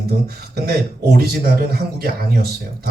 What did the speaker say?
등. 근데 오리지널은 한국이 아니었어요. 다.